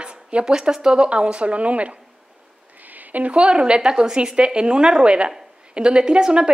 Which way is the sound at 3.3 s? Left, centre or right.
Right.